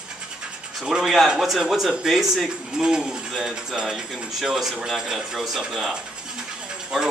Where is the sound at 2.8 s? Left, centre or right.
Centre.